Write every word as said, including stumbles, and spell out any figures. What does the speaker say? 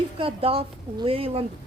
D A F, Leyland.